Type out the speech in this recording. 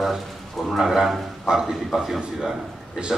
Con una gran participación ciudadana. Esa